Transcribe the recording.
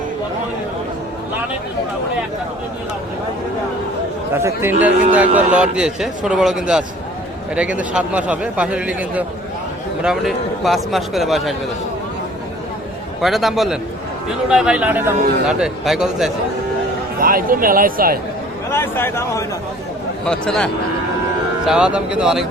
দর্শক, তিনটার কিন্তু একবার লট দিয়েছে, ছোট বড় কিন্তু আছে। এটা কিন্তু 7 মাস হবে, পাশের এটি কিন্তু মোটামুটি 5 মাস করে বয়স আসবে। দর্শক, কয়টা দাম বললেন? তিনোটাই ভাই লাটে দাম। লাটে ভাই কত চাইছে? ভাই তো মেলায় চাই। হচ্ছে না, চাওয়া দাম কিন্তু অনেক।